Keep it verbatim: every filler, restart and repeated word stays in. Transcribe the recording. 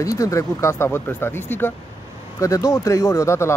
În trecut, că asta văd pe statistică, că de două, trei ori odată la